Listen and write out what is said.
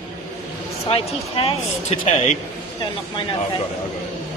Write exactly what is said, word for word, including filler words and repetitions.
Sorry, T K. Tite. Don't knock mine out. I've got it, I've got it.